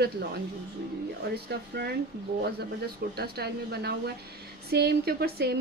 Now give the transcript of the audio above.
Lawn use हुई हुई है और इसका फ्रंट बहुत ज़बरदस्त कुर्ता स्टाइल में बना हुआ है। सेम के ऊपर सेम।